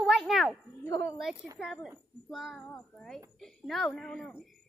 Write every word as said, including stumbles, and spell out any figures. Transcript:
Right now. Don't let your tablet fly off, right? No, no, no.